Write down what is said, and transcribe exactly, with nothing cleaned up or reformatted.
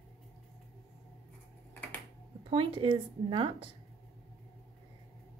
The point is not